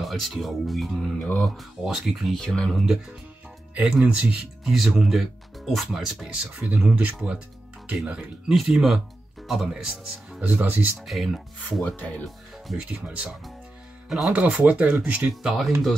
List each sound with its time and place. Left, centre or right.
0.0 s speech: centre
3.8 s speech: centre
6.1 s speech: centre
10.4 s speech: right
11.0 s speech: centre
11.8 s speech: centre
12.7 s speech: centre
14.0 s speech: centre
14.3 s speech: centre
15.4 s speech: centre